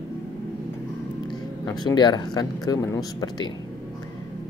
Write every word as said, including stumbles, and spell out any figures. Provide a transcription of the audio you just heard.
Langsung diarahkan ke menu seperti ini.